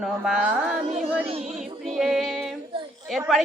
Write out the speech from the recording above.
নমামি হরিপ্রিয়ে। এরপরে।